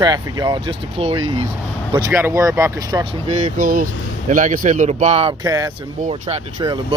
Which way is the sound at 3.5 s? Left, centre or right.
Right.